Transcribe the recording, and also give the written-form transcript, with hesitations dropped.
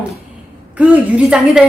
그 유리장에다.